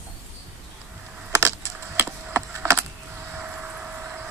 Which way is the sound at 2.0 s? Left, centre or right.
Right.